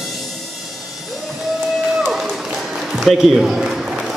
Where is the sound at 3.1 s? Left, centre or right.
Centre.